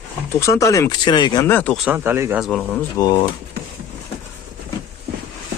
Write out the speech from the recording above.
90 talikmi kichkina ekanda, 90 talik gaz ballonimiz bor.